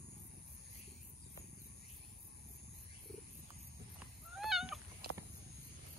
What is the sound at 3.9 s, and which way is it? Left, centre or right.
Cat, centre.